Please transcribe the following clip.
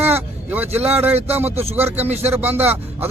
ಇವತ್ತು ಜಿಲ್ಲಾಡಳಿತ ಮತ್ತು ಶುಗರ್ ಕಮಿಷನರ್ ಬಂದ.